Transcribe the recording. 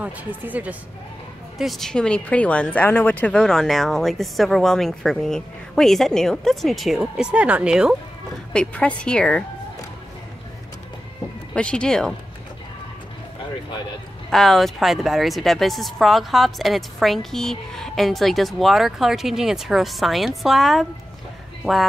Oh, jeez, these are just, there's too many pretty ones. I don't know what to vote on now. Like, this is overwhelming for me. Wait, is that new? That's new too. Is that not new? Wait, press here. What'd she do? Battery's probably dead. Oh, it's probably the batteries are dead. But this is Frog Hops, and it's Frankie, and it's like does watercolor changing. It's her science lab. Wow.